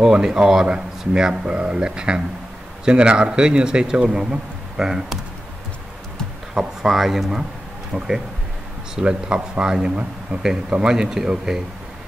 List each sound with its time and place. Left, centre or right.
0.0 s speech: centre
6.5 s speech: centre
7.9 s speech: centre
8.9 s speech: centre